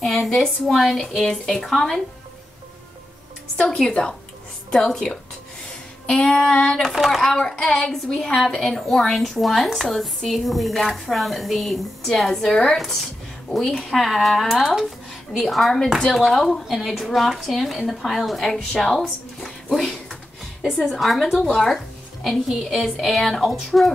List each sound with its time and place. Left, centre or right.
0.3 s a woman's voice: centre
3.5 s a woman's voice: centre
6.8 s a woman's voice: centre
7.2 s a woman's voice: centre
7.9 s a woman's voice: centre